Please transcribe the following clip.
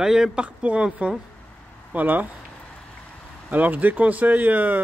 Là, il y a un parc pour enfants. Voilà. Alors, je déconseille.